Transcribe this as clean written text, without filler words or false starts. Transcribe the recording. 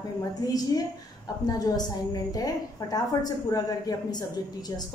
में मत लीजिए। अपना जो असाइनमेंट है फटाफट से पूरा करके अपने सब्जेक्ट टीचर्स को।